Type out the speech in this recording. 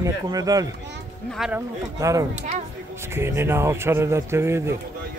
Neku medalju? Naravno. Naravno. Skini naočare da te vidim.